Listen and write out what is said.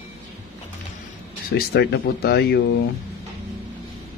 So start na po tayo.